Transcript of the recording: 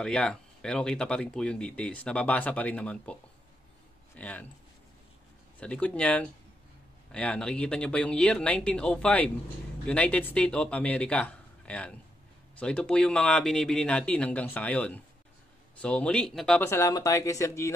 Barya. Pero kita pa rin po yung details. Nababasa pa rin naman po. Ayan. Sa likod niyan, ayan, nakikita nyo ba yung year? 1905, United States of America. Ayan. So ito po yung mga binibili natin hanggang sa ngayon. So muli, nagpapasalamat tayo kay Sir Gino.